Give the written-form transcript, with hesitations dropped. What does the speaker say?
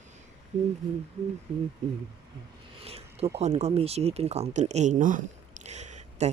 ทุกคนก็มีชีวิตเป็นของตนเองเนาะ แต่